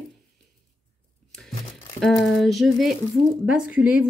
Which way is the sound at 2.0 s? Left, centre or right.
Centre.